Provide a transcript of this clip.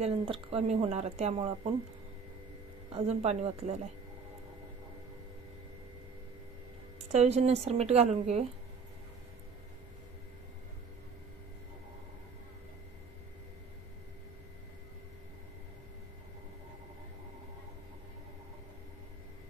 नंतर कमी होणार, त्यामुळं आपण अजून पाणी ओतलेलं आहे. चवीनुसार मीठ घालून घेऊया.